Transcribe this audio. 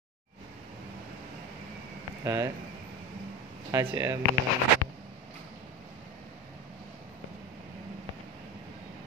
Đấy, hai chị em.